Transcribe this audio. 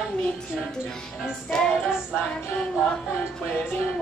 Me to do instead of slacking off and quitting.